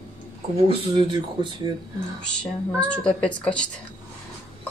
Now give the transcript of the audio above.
Смотри, какой свет. Вообще, у нас что-то опять скачет.